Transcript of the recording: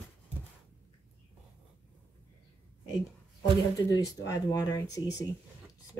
All you have to do is to add water. It's easy. It's